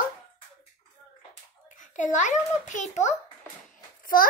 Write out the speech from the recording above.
Then lie down the paper. First.